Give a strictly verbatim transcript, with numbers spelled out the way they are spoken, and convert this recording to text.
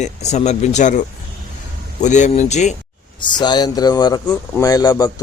సమర్పించారు. ఉదయం నుంచి సాయంత్రం వరకు మహిళా భక్తులు.